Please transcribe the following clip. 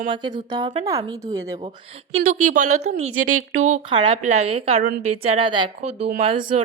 তোমাকে ধুতে হবে না, আমি ধুয়ে দেবো। কিন্তু কি বলো তো, নিজেরই একটু খারাপ লাগে, কারণ বেচারা দেখো 2 মাস ধরে।